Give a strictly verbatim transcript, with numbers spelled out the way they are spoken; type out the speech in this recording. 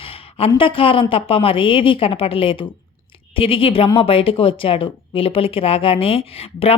అంధకారం తప్ప మరేదీ కనపడలేదు. తిరిగి బ్రహ్మ బయటకు వచ్చాడు. వెలుపలికి రాగానే బ్రహ్మ.